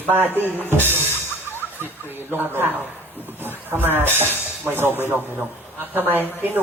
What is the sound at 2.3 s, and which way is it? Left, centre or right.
Speech, right.